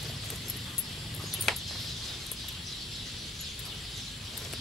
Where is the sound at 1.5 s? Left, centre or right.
Centre.